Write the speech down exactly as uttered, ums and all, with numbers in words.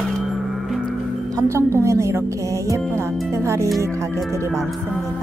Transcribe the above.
삼청동에는 이렇게 예쁜 액세서리 가게들이 많습니다.